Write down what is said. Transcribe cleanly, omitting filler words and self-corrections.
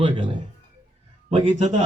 आहे का नाही? मग इथं तर.